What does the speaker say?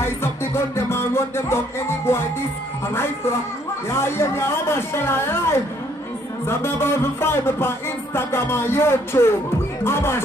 Rise up the gun them and run them down any boy this a life. Yeah, yeah, me I'm a shell alive. So remember if you find me on Instagram and YouTube. I'm a